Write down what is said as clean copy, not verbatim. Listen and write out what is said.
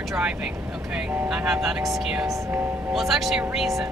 Driving, okay? I have that excuse. Well, it's actually a reason.